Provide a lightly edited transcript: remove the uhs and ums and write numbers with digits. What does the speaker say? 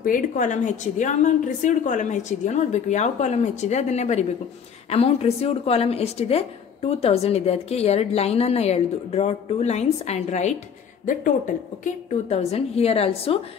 Paid column ಹೆಚ್ಚಿದೆಯೋ, amount received column ಹೆಚ್ಚಿದೆಯೋ ನೋಡಬೇಕು. ಯಾವ column ಹೆಚ್ಚಿದೆ ಅದನ್ನೇ ಬರಿಬೇಕು. Amount received column ಎಷ್ಟಿದೆ? 2000 ಇದೆ. ಅದಕ್ಕೆ ಎರಡು ಲೈನನ್ನು ಎಳೆದು, draw two lines and write the total, okay? 2000. Here also.